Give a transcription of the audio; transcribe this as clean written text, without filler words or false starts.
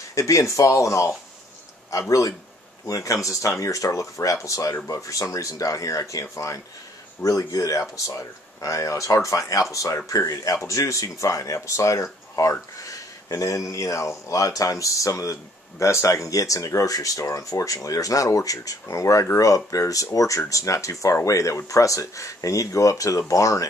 It being fall and all, I really, when it comes this time of year, start looking for apple cider, but for some reason down here I can't find really good apple cider. It's hard to find apple cider, period. Apple juice you can find, apple cider, hard. And then, you know, a lot of times some of the best I can get's in the grocery store, unfortunately. There's not orchards. Where I grew up, there's orchards not too far away that would press it, and you'd go up to the barn.